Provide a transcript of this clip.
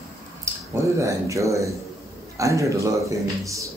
What did I enjoy? I enjoyed a lot of things.